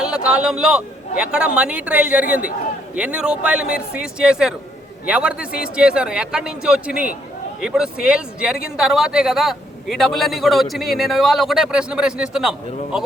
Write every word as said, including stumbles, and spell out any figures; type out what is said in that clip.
నెలల కాలంలో ఎక్కడ మనీ ట్రైల్ జరిగింది? ఎన్ని రూపాయలు మీరు సీజ్ చేశారు? ఎవరిది సీజ్ చేశారు? ఎక్కడి నుంచి వచ్చినాయి? ఇప్పుడు సేల్స్ జరిగిన తర్వాతే కదా ఈ డబ్బులన్నీ కూడా వచ్చినాయి. నేను ఇవాళ ఒకటే ప్రశ్న ప్రశ్నిస్తున్నాం. ఒక.